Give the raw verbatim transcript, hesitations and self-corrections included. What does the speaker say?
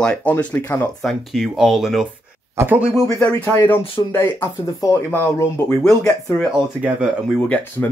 I honestly cannot thank you all enough. I probably will be very tired on Sunday after the forty mile run, but we will get through it all together and we will get some